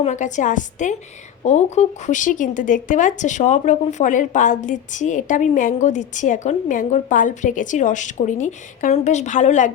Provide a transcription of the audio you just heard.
আমার কাছে আসতে। ও খুব খুশি কিন্তু, দেখতে পাচ্ছ সব রকম ফলের পাল্প দিচ্ছি। এটা আমি ম্যাঙ্গো দিচ্ছি এখন, ম্যাঙ্গোর পাল্প রেখেছি, রস করিনি, কারণ বেশ ভালো লাগে।